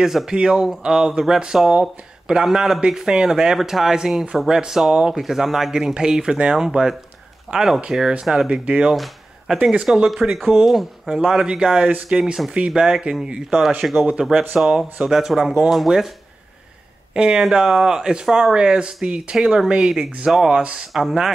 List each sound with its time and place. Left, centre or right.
0.0 s speech: centre
8.9 s a sound: centre
9.6 s speech: centre
9.8 s speech: centre
11.1 s speech: centre
17.1 s speech: centre